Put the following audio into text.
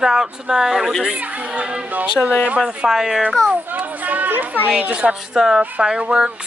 Out tonight, we're just chilling by the fire. We just watched the fireworks.